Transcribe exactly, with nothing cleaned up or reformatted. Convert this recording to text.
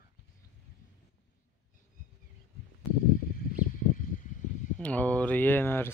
और ये नर।